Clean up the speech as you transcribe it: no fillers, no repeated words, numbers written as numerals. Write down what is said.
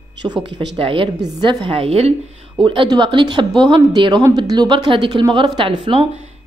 شوفوا كيفاش داير، بزاف هايل. والاذواق اللي تحبوهم ديروهم، بدلوا برك هذيك المغرف تاع ال flan.